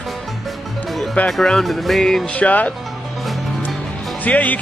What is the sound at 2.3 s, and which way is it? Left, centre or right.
Speech, left.